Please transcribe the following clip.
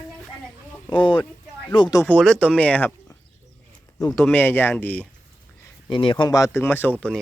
โอ้ ลูกตัวผู้หรือตัวแม่ครับ ลูกตัวแม่อย่างดี นี่ของบ่าวตึงมาส่งตัวนี้